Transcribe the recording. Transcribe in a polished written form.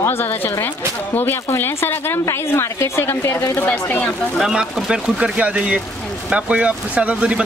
बहुत ज़्यादा चल रहे हैं, वो भी आपको मिले हैं। सर अगर हम प्राइस मार्केट से कंपेयर करें तो बेस्ट है यहाँ पर। मैम आप कंपेयर खुद करके आ जाइए, मैं आपको ये आपको ज़्यादा तो नहीं।